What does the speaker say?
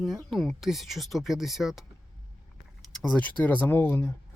Ну, 1150 за 4 замовлення.